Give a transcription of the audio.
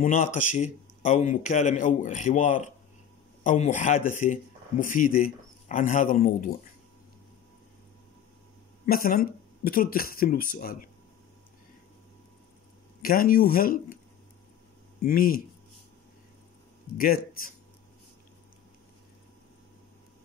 مناقشة أو مكالمة أو حوار أو محادثة مفيدة عن هذا الموضوع. مثلا بترد تختم له بالسؤال: Can you help me get.